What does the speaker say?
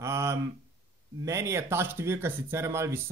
Meni je ta številka sicer malo visoka.